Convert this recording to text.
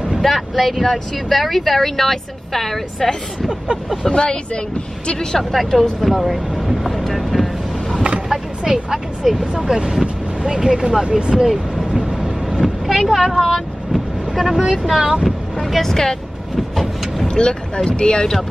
That lady likes you very, very nice and fair, it says. Amazing. Did we shut the back doors of the lorry? I don't know. I can see, it's all good. I think Keiko might be asleep. Keiko, hon, we're gonna move now. Don't get scared. Look at those D-O.